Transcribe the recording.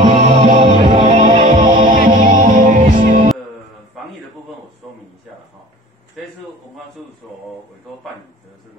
防疫的部分我说明一下了哈。这次文化处所委托办理的这个。